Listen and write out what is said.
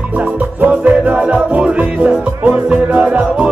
Pónselo a la burrita, pónselo a la burrita.